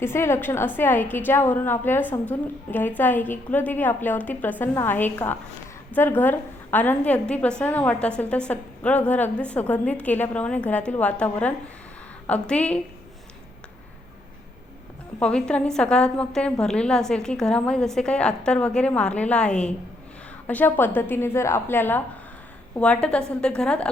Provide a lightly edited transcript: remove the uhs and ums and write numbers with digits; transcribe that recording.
तिसरे लक्षण असे आहे की ज्यावरून आपल्याला समजून घ्यायचं आहे की कुलदेवी आपल्यावरती प्रसन्न आहे का. जर घर आनंदी अगदी प्रसन्न वाटत असेल तर सगळं घर अगदी सुगंधित केल्याप्रमाणे घरातील वातावरण अगदी पवित्र आणि सकारात्मकतेने भरलेलं असेल की घरामध्ये जसे काही अत्तर वगैरे मारलेलं आहे, अशा पद्धतीने जर आपल्याला वाटत असेल तर घरात.